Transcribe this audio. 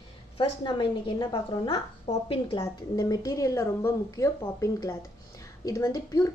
First நம்ம இன்றைக்கி என்ன பார்க்குறோன்னா பாப்பின் கிளாத். இந்த மெட்டீரியலில் ரொம்ப முக்கியம் பாப்பின் கிளாத். இது வந்து பியூர்.